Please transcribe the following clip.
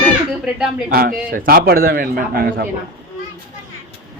இருக்கு, bread omelette இருக்கு. சரி, சாப்பாடு தான் வேணுமே, நாங்கள் சாப்பிட்றோம்.